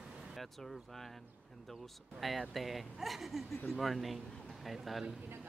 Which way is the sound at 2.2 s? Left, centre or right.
Centre.